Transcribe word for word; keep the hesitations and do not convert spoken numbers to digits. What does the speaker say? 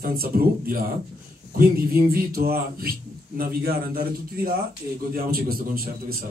Stanza blu di là, quindi vi invito a navigare, andare tutti di là e godiamoci questo concerto che sarà.